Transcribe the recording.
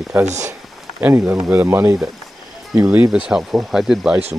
Because any little bit of money that you leave is helpful. I did buy some